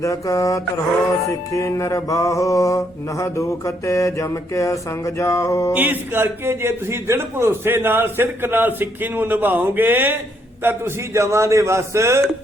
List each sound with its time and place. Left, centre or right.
0.0 s music: left
5.7 s a man's voice: right
11.1 s a man's voice: right